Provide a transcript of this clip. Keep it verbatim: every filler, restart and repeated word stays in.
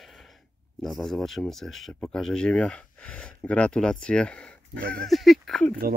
Dobra, zobaczymy, co jeszcze pokaże ziemia. Gratulacje. Dobra. Do